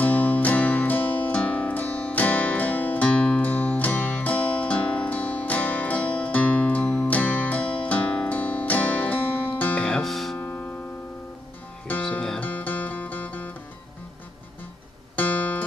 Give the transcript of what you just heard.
F. Here's the F.